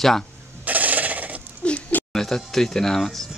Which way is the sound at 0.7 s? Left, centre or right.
Right.